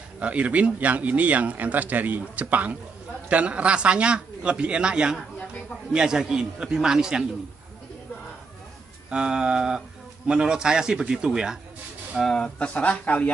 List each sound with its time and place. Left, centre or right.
0.2 s a man's voice: centre
9.1 s a man's voice: centre
12.2 s speech: centre
12.5 s speech: centre